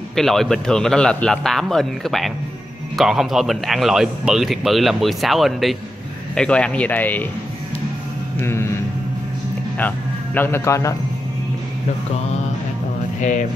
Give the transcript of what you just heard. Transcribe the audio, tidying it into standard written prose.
Cái loại bình thường của nó là 8 inch các bạn. Còn không thôi mình ăn loại bự thiệt bự là 16 inch đi. Để coi ăn cái gì đây. À, nó có thêm.